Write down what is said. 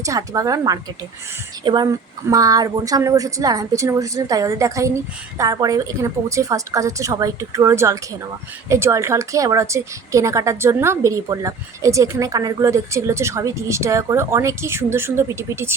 হাতিবাগান মার্কেটে। এবার মা আর বোন সামনে বসেছিল আর আমি পেছনে বসেছিলাম, তাই ওদের দেখাইনি। তারপরে এখানে পৌঁছে ফার্স্ট কাজ হচ্ছে সবাই একটু একটু করে জল খেয়ে নেওয়া। এই জল টল খেয়ে আবার হচ্ছে কেনাকাটার জন্য বেরিয়ে পড়লাম। এই যে এখানে কানেরগুলো দেখছি, এগুলো হচ্ছে সবই 30 টাকা করে। অনেকই সুন্দর সুন্দর পিটি পিটি।